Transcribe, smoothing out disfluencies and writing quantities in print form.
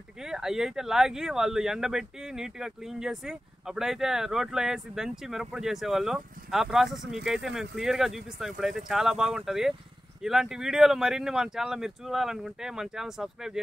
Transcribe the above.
అవి అయితే లాగి వాళ్ళు ఎండబెట్టి నీట్గా క్లీన్ చేసి అప్పుడైతే రోట్లో వేసి దంచి మిరప్పొడి చేసేవాళ్ళు. ఆ ప్రాసెస్ మీకైతే మేము క్లియర్గా చూపిస్తాం. ఇప్పుడైతే చాలా బాగుంటుంది. ఇలాంటి వీడియోలు మరిన్ని మన ఛానల్ మీరు చూడాలనుకుంటే మన ఛానల్ సబ్స్క్రైబ్.